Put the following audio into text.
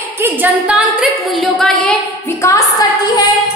कि जनतांत्रिक मूल्यों का ये विकास करती है।